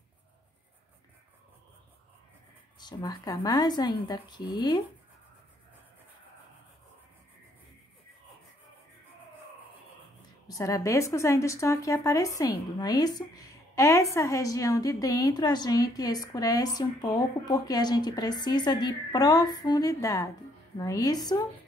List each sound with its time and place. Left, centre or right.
2.8 s speech: centre
10.5 s speech: centre